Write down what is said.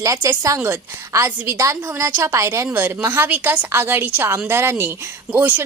असल्याचे सांगत आज विधानभवनाच्या पायऱ्यांवर महाविकास आघाडीच्या आमदारांनी घोषणा.